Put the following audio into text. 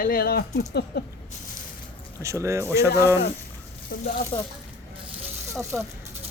আসলে অসাধারণ।